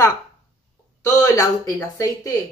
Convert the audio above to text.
Todo el aceite.